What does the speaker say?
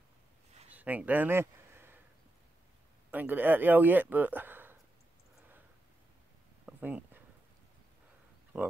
Sink down there. Ain't got it out the hole yet, but I think, well,